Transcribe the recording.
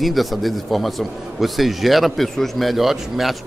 Essa desinformação, você gera pessoas melhores, mais